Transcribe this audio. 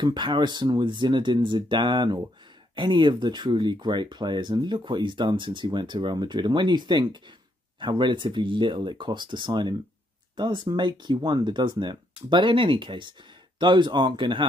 comparison with Zinedine Zidane or any of the truly great players. And look what he's done since he went to Real Madrid. And when you think how relatively little it cost to sign him, it does make you wonder, doesn't it? But in any case, those aren't going to happen.